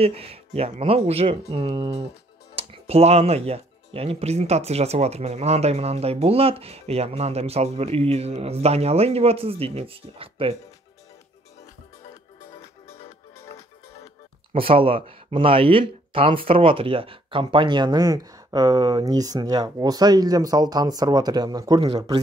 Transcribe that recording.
Иә, мынау уже планы, иә, яғни презентация жасап жатыр. Міне, мынандай, мынандай болады, иә, мынандай, мысалы, бір үй, здание алайын деп жатсыз деген сияқты. Мысалы, мына әйел таныстырып жатыр, иә, компанияның несін, иә, осы әйел де, мысалы, таныстырып жатыр, иә, мына көрдіңіз ба?